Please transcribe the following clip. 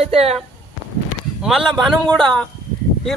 అయితే మళ్ళా మనం కూడా ఈ.